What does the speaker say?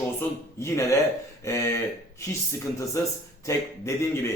Olsun yine de hiç sıkıntısız, tek dediğim gibi.